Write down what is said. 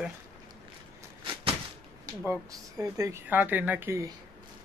বক্সে দেখি আটে নাকি।